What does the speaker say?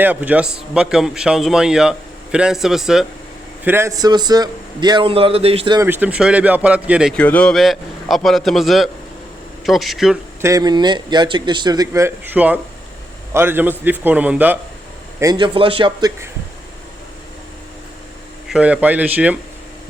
Yapacağız? Bakım, şanzıman yağı, fren sıvısı. Fren sıvısı diğer Honda'larda değiştirememiştim. Şöyle bir aparat gerekiyordu ve aparatımızı çok şükür teminini gerçekleştirdik ve şu an aracımız lift konumunda. Engine flush yaptık. Şöyle paylaşayım.